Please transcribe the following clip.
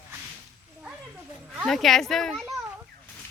No, kez.